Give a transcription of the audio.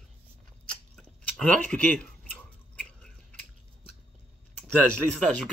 Je vais expliquer. Ça gelée, ça joue.